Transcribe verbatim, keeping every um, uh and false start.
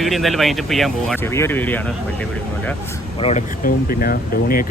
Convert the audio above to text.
Video എന്തായാലും wind up ചെയ്യാൻ പോവുകയാണ്. ചെറിയൊരു വീഡിയോ ആണ്, വലിയ വീഡിയോ ഒന്നുമല്ല. നമ്മളവിടെ വിഷ്ണുവും പിന്നെ ധോണിയൊക്കെ.